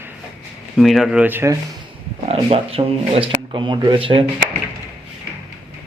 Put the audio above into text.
Mirror রয়েছে, আর bathroom western commode রয়েছে।